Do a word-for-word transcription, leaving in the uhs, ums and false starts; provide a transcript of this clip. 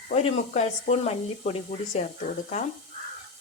ഒരു മുക്കാൽ സ്പൂൺ മല്ലിപ്പൊടി കൂടി ചേർത്ത് കൊടുക്കാം.